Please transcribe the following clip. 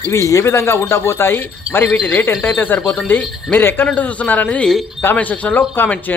ఇవి ఏ విధంగా ఉండబోతాయి, మరి వీటి రేట్ ఎంతైతే సరిపోతుంది, మీరు ఎక్కడ నుండి చూస్తున్నారనేది కామెంట్ సెక్షన్లో కామెంట్ చేయండి.